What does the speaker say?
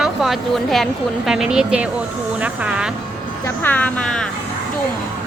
องฟอร์จูนแทนคุณ Family JO2 นะคะ จะพามาจุ่ม